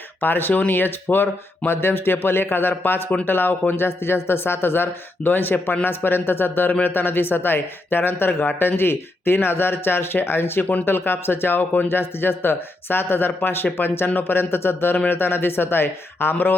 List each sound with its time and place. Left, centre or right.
0.2 s a man's voice: left
16.3 s speech: left